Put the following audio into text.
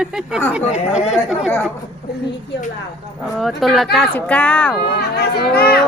พรุ่งนี้เที่ยวลาวก็ โอ้ต้นละ99โอ้